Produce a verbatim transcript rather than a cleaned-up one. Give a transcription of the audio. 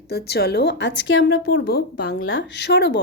তো চলো আজকে আমরা পড়ব বাংলা স্বরবর্ণ।